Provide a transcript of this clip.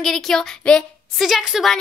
Gerekiyor ve sıcak su banyo.